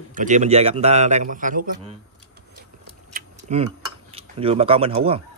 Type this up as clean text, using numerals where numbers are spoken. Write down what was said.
Rồi chiều mình về gặp người ta đang pha thuốc đó. Ừ. Vừa bà con mình hủ không?